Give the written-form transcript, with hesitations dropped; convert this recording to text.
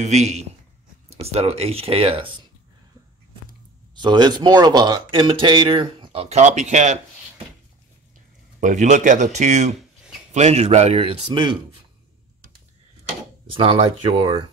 instead of HKS. So it's more of a imitator, a copycat. But if you look at the two flanges right here, it's smooth. It's not like your